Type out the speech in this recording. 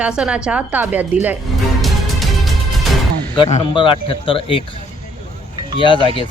शासनाच्या ताब्यात दिलंय. गट नंबर 78-1 या जागेचं.